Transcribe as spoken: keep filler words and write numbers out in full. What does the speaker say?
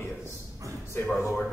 Is. Save our Lord.